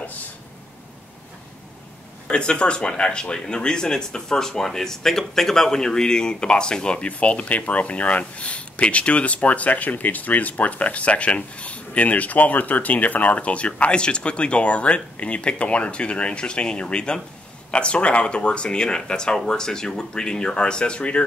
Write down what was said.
It's the first one, actually. And the reason it's the first one is think about when you're reading the Boston Globe. You fold the paper open, you're on page 2 of the sports section, page 3 of the sports section, and there's 12 or 13 different articles. Your eyes just quickly go over it, and you pick the one or two that are interesting and you read them. That's sort of how it works in the internet. That's how it works as you're reading your RSS reader.